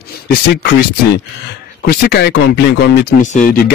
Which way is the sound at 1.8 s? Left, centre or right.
Left.